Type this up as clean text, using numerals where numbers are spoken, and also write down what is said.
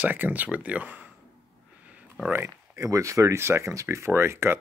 Seconds with you. All right. It was 30 seconds before I got